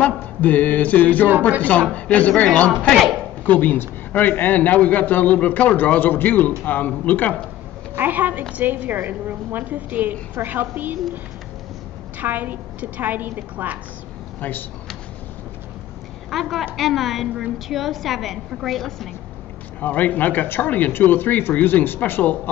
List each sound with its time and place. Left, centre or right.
0.0 s a man's voice: left
7.9 s a woman's voice: right
12.2 s a woman's voice: right
16.3 s a woman's voice: centre
19.8 s a man's voice: left